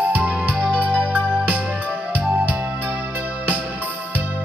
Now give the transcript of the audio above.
(no speech)